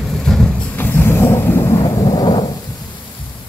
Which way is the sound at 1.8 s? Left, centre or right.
Left.